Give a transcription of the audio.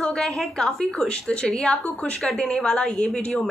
हो गए हैं काफी खुश। तो चलिए आपको खुश कर देने वाला ये वीडियो।